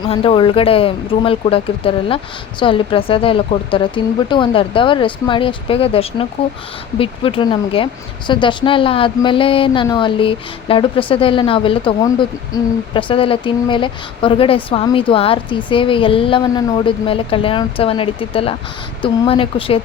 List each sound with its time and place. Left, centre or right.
0.0 s speech: left